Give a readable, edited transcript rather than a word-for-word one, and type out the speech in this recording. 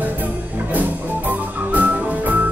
(no speech)